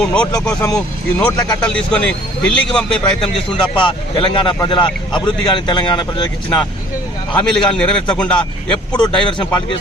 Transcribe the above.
నోట్ల కోసము ఈ నోట్ల కట్టలు తీసుకొని ఢిల్లీకి పంపే ప్రయత్నం చేస్తుంది తప్ప తెలంగాణ ప్రజల అభివృద్ధి కానీ తెలంగాణ ప్రజలకు ఇచ్చిన హామీలు కానీ నెరవేర్చకుండా ఎప్పుడు డైవర్షన్ పాలిటిక్స్.